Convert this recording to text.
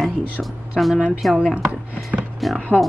干洗手，长得蛮漂亮的。然后。